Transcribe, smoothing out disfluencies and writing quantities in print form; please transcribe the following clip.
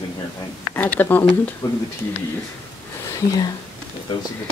In here, right? At the moment. Look at the TVs. Yeah. Those are the